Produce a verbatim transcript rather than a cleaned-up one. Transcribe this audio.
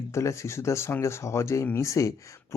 বিদ্যালয়ের শিশুদের সঙ্গে সহজেই মিশে।